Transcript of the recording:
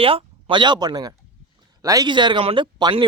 மஜா பண்ணுங்க. Like share comment பண்ணி.